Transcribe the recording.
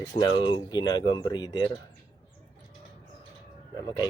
Ng ginagawang breeder na magkaiba.